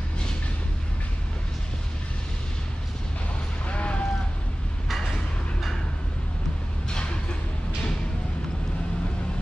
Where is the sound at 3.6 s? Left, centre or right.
Left.